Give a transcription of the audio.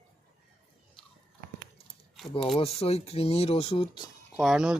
তবে অবশ্যই কৃমির ওষুধ করানোর।